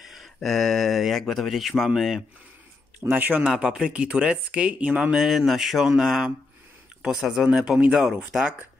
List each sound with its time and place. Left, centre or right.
0.0 s speech: centre
3.1 s speech: right
3.4 s speech: centre
5.2 s speech: centre